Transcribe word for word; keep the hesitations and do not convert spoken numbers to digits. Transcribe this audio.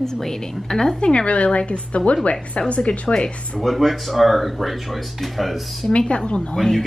Is waiting. Another thing I really like is the wood wicks. That was a good choice. The wood wicks are a great choice because they make that little noise. When you